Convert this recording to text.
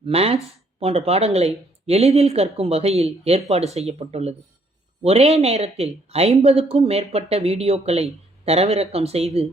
Maths போன்ற பாடங்களை எளிதில் கற்கும் வகையில் ஏற்பாடு செய்யப்பட்டுள்ளது. ஒரே நேரத்தில் 50க்கும் மேற்பட்ட வீடியோக்களை தரவிறக்கம் செய்து.